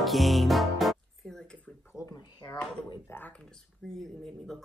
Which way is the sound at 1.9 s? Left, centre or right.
Left.